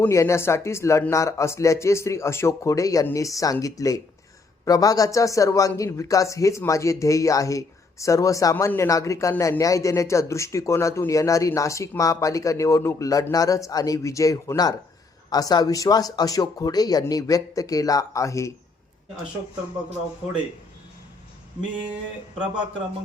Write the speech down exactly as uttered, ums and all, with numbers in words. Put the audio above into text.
येण्यासाठीच लढणार असल्याचे श्री अशोक खोडे यांनी सांगितले. प्रभागाचा सर्वांगीण विकास हेच माझे ध्येय आहे. सर्वसामान्य नागरिकांना न्याय देण्याच्या दृष्टिकोनातून येणारी नाशिक महापालिका निवडणूक लढणारच आणि विजय होणार, असा विश्वास अशोक खोडे यांनी व्यक्त केला आहे. अशोक त्र्यंबकराव खोडे, मी प्रभाग क्रमांक.